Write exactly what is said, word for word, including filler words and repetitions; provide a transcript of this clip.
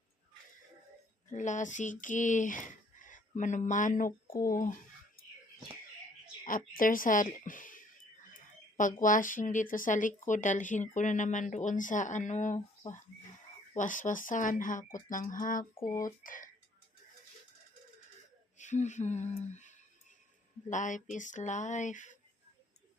La, sige. Mano-mano ko. After sa pagwashing dito sa likod, dalhin ko na naman doon sa ano, waswasan, hakot ng hakot. Life is life.